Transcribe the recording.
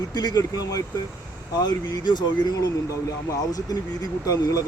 വീട്ടിൽ കിടക്കണമായിട്ട് ആ ഒരു വീതിയോ സൗകര്യങ്ങളൊന്നും ഉണ്ടാവില്ല. നമ്മൾ ആവശ്യത്തിന് വീതി കൂട്ടാൻ നീളം.